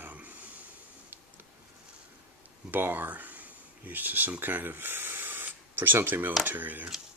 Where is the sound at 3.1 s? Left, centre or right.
Right.